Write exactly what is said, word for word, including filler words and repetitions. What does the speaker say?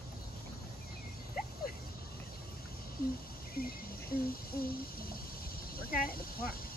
Mm, mm, mm, mm, mm. Work out at the park.